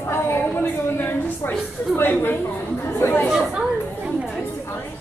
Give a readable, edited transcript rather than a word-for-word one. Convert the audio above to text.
Oh, I want to go in there and just like play with them. Like,